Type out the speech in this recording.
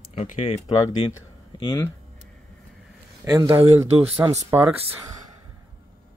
Okay, plugged it in, and I will do some sparks.